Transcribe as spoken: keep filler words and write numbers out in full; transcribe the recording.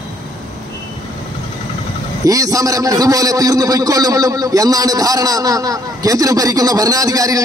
ഈ സമരം ഇതുപോലെ തീർന്നു പോയിക്കൊള്ളും എന്നാണ് ധാരണ കേന്ദ്രം ഭരിക്കുന്ന ഭരണാധികാരികൾ.